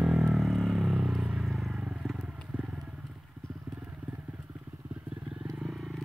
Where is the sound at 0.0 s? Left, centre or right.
Centre.